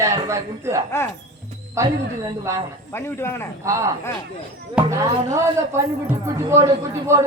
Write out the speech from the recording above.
5000 ரூபாய் கொடுத்து பன்னிக்குட்டி ரெண்டு வாங்கினேன். பண்ணி விட்டு வாங்கினேன். நானும் அந்த பன்னிக்குட்டி குட்டி போடு குட்டி போடு.